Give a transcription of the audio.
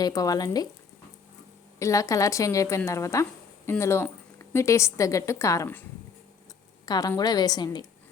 అయిపోవాలండి. ఇలా colour change అయిపోయిన తర్వాత ఇందులో మీ టేస్ట్ తగ్గట్టు కారం కూడా వేసేయండి.